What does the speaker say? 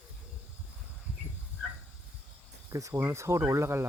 그래서 오늘 서울 올라가려고.